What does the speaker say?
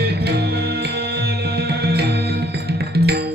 Vitthal.